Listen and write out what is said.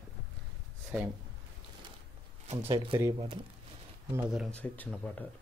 Same one side பெரிய border, another one side சின்ன border.